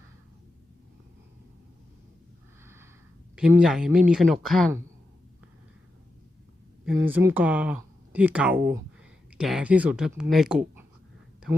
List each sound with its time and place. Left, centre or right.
3.3 s speech: centre
7.0 s speech: centre